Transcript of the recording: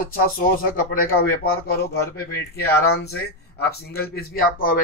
अच्छा सोर्स है, कपड़े का व्यापार करो घर पे बैठ के आराम से। आप सिंगल पीस भी आपको।